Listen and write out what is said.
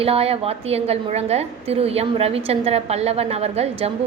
கைலாய வாத்தியங்கள் முழங்க திரு. எம். ரவிச்சந்திர பல்லவன் அவர்கள் ஜம்பு.